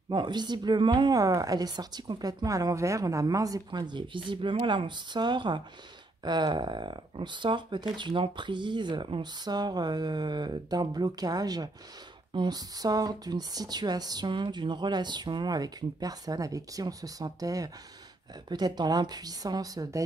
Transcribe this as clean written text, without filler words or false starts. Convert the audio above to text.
Bon, visiblement, elle est sortie complètement à l'envers. On a mains et poings liés. Visiblement, là, on sort peut-être d'une emprise, on sort d'un blocage, on sort d'une situation, d'une relation avec une personne avec qui on se sentait peut-être dans l'impuissance.